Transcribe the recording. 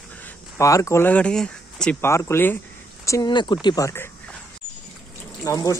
Park ಒಳಗಡೆ பார்க்குள்ளேயே சின்ன குட்டி பார்க். நம்ம.